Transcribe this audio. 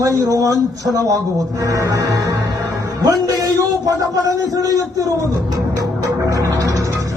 ಮೈ ರೋಮಾಂಚನವಾಗುವುದು, ಮಂಡಿಗೆಯೂ ಪಟಪಟನೆ ಸಿಡಿಯುತ್ತಿರುವುದು.